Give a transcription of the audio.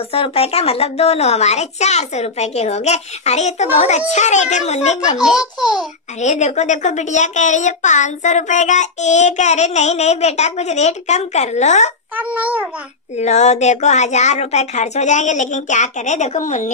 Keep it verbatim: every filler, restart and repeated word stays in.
सौ रुपए का, मतलब दोनों हमारे चार सौ रुपए के हो गए। अरे ये तो बहुत अच्छा रेट है मुन्नी की मम्मी। अरे देखो देखो बिटिया कह रही है पाँच सौ रुपए का एक। अरे नहीं नहीं बेटा, कुछ रेट कम कर लो। कम नहीं होगा। लो देखो हजार रुपए खर्च हो जाएंगे, लेकिन क्या करें, देखो मुन्नी।